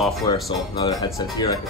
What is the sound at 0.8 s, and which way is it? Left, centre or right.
Speech, centre.